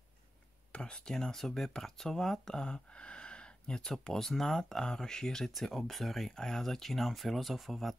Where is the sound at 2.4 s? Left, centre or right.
Centre.